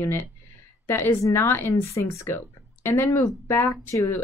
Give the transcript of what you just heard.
Unit that is not in SyncScope, and then move back to